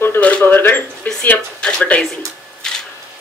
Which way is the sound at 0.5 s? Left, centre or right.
Left.